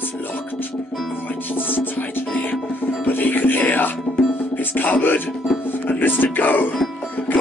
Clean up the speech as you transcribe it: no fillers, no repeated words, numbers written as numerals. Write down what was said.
Locked quite tightly, but he could hear his cupboard and Mr. Go.